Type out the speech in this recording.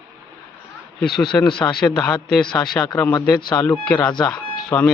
इसवी सन 610 ते 611मध्ये चालुक्य राजा स्वामी.